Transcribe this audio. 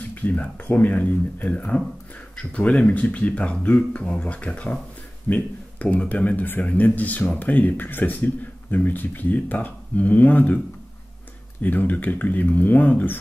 Multiplier ma première ligne L1, je pourrais la multiplier par 2 pour avoir 4A, mais pour me permettre de faire une addition après, il est plus facile de multiplier par moins 2, et donc de calculer moins 2.